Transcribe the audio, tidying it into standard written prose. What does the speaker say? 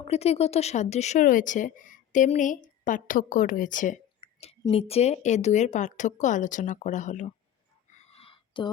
প্রকৃতিগত সাদৃশ্য রয়েছে, তেমনি পার্থক্য রয়েছে। নিচে এ দুয়ের পার্থক্য আলোচনা করা হলো। তো।